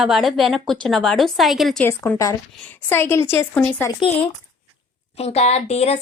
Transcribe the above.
వాడు వెనక్కి కూర్చున్నవాడు సైకిల్ చేసుకుంటారు. సైకిల్ చేసుకునేసరికి ఇంకా ధీరజ్.